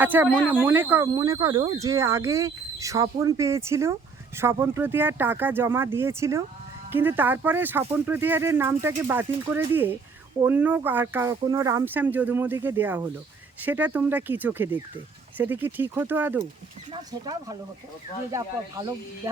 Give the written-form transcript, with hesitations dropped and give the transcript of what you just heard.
আচ্ছা, মনে করো যে আগে স্বপন পেয়েছিল, স্বপন প্রতিহার টাকা জমা দিয়েছিল, কিন্তু তারপরে স্বপন প্রতিহারের নামটাকে বাতিল করে দিয়ে অন্য আর কোনো রামশ্যাম যদুমতিকে দেওয়া হলো, সেটা তোমরা কি চোখে দেখতে? সেটা কি ঠিক হতো আদৌ? না, সেটাও ভালো হতো, যে যা ভালো।